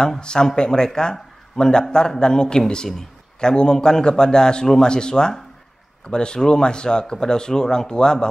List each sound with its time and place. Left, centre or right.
0.2 s a man's voice: left